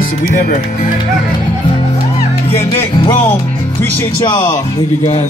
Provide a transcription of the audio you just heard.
We never. Yeah, Nick, Rome, appreciate y'all. Thank you guys.